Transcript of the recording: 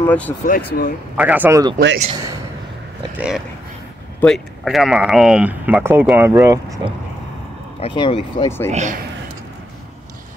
Much to flex, man. I got something to flex. I can't. But I got my cloak on, bro. So. I can't really flex like that.